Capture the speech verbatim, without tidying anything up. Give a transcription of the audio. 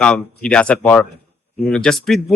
ফিরে আসার পর জসপ্রীত।